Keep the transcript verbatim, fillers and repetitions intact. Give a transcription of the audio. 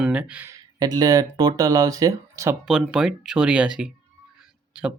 એટલે ટોટલ આવશે છપ્પન પોઈન્ટ ચોર્યાસી.